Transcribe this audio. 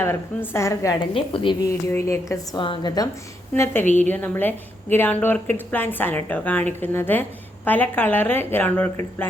എല്ലാവർക്കും സഹർ ഗാർഡന്റെ പുതിയ വീഡിയോയിലേക്ക് സ്വാഗതം. ഇന്നത്തെ വീഡിയോ നമ്മൾ ground orchid plants ആണ് കേട്ടോ കാണിക്കുന്നത്. പല colour ground orchid.